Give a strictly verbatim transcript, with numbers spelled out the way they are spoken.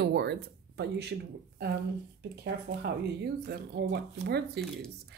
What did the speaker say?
Words, but you should um, be careful how you use them or what words you use.